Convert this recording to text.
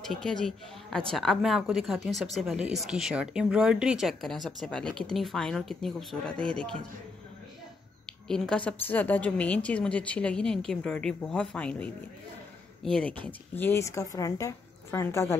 ठीक है जी। अच्छा, अब मैं आपको दिखाती हूँ सबसे पहले इसकी shirt. Embroidery check करें सबसे पहले, कितनी फ़ाइन और कितनी खूबसूरत है। ये देखें जी, इनका सबसे ज़्यादा जो मेन चीज़ मुझे अच्छी लगी ना, इनकी एम्ब्रॉयडरी बहुत फ़ाइन हुई हुई है। ये देखें जी, ये इसका फ्रंट है, फ्रंट का गला।